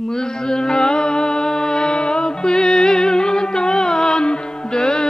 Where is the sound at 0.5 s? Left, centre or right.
Left.